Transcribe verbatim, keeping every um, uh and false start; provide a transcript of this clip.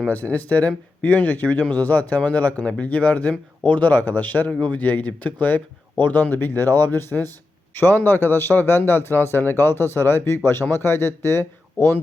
Bilmesini isterim. Bir önceki videomuzda zaten Wendel hakkında bilgi verdim. Oradan arkadaşlar bu videoya gidip tıklayıp oradan da bilgileri alabilirsiniz. Şu anda arkadaşlar Wendel transferine Galatasaray büyük bir aşama kaydetti. on.